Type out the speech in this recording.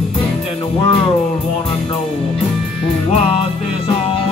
Then the world wanna know, who was this all?